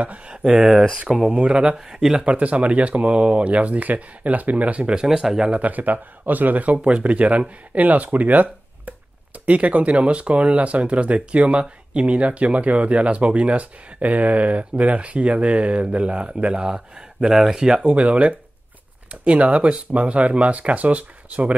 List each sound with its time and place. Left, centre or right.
0.0 s speech: right
0.4 s speech: centre
2.2 s speech: right
5.0 s speech: centre
5.6 s speech: right; by 17.9 s centre
17.9 s speech: right